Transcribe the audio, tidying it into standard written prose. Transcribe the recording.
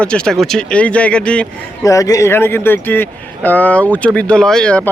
চেষ্টা করছি। এই জায়গাটি এখানে কিন্তু একটি উচ্চ বিদ্যালয়।